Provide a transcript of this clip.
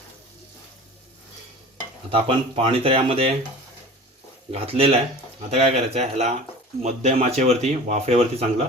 आता आपण पाणी तर यामध्ये घातलेलं आहे. आता काय करायचं आहे, ह्याला मध्यम आचेवरती वाफेवरती चांगलं.